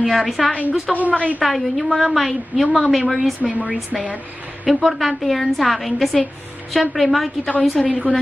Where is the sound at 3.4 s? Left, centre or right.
Centre.